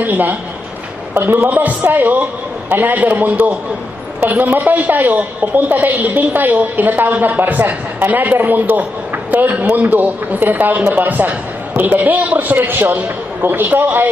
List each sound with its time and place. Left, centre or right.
0.0 s a woman's voice: right